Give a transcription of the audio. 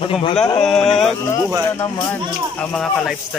Bagong vlog! Panibagong buhay. Naman ang mga ka-lifestyle.